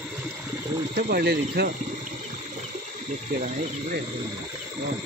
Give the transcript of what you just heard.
इथं पडलेलं इथं. एक केला नाही इकडे.